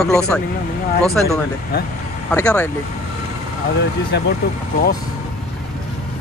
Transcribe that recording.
Close ആയി, close ആയി തോന്നുന്നില്ലേ? അടയ്ക്കാറായില്ലേ? അത് it is about to close.